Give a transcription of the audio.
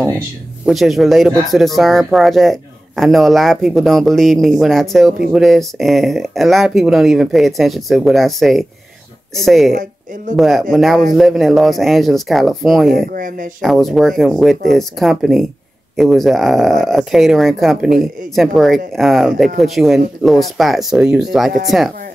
Which is relatable to the CERN project. I know a lot of people don't believe me when I tell people this, and a lot of people don't even pay attention to what I say. But when I was living in Los Angeles, California, I was working with this company. It was a catering company, temporary. They put you in little spots, so you was like a temp.